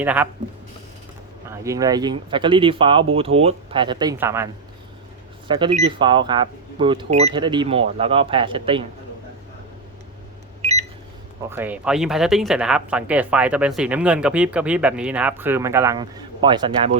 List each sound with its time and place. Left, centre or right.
0.0 s speech: centre
1.5 s speech: centre
5.5 s speech: centre
10.6 s a sound: right
11.4 s speech: centre